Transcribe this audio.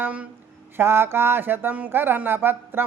శాకాశతం కరణపత్రం.